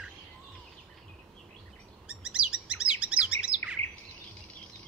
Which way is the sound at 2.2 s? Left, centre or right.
Centre.